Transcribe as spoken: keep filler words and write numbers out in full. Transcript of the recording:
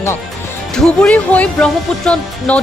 ধুবুৰী হৈ ব্ৰহ্মপুত্ৰ নদী।